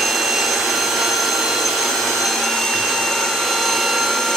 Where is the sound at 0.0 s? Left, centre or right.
Centre.